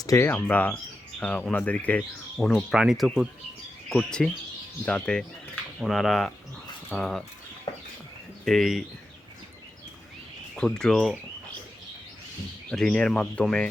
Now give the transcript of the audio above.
আমরা ওনাদেরকে অনুপ্রাণিত করছি যাতে ওনারা এই ক্ষুদ্র ঋণের মাধ্যমে।